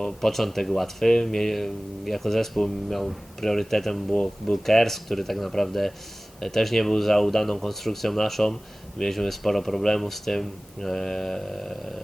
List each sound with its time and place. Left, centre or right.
0.0 s speech: centre
4.1 s speech: left
4.6 s speech: centre